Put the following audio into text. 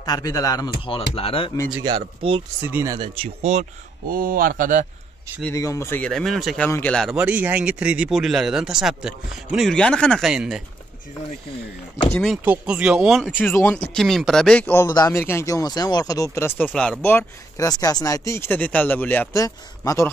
Torpedalarimiz holatlari, mejigari pult, сиденье da чехол, u orqada ishlaydigan bo'lsa kerak. Menimcha, kolonkalari bor. И yangi 3D polilaridan tashlabdi. Buni yurgani qanaqa endi? 312 ming yurgan. 2009 ga 10, 312 ming пробег. Oldida американка bo'lmasa ham, orqada Optra storflari bor. Краска sini aytdik, ikkita detalda bo'lyapti. Motor.